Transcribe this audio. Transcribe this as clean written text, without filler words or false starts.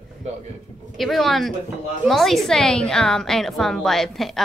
About gay people. Everyone, Molly's saying Ain't It Fun by